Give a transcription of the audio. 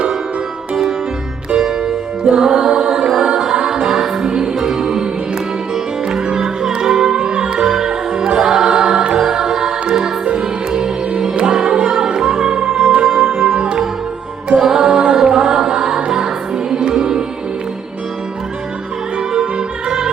Дорога на схід. Дорога на схід. Дорога на схід.